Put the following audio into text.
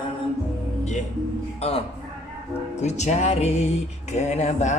Yeah. Ku cari kenapa.